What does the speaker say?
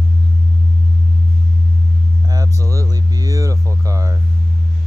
Absolutely beautiful car.